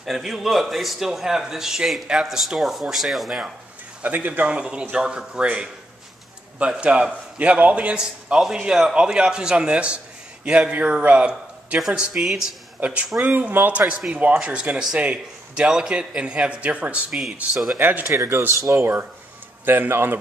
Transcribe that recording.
And if you look, they still have this shape at the store for sale now. I think they've gone with a little darker gray. But you have all the options on this. You have your different speeds. A true multi-speed washer is going to say delicate and have different speeds. So the agitator goes slower than on the